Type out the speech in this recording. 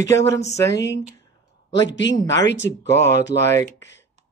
You get what I'm saying? Like being married to God, like.